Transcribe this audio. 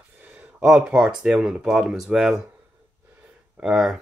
All parts down on the bottom as well are